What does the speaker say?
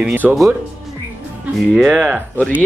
So good? Yeah. और ये।